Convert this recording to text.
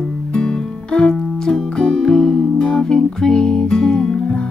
At the coming of increasing.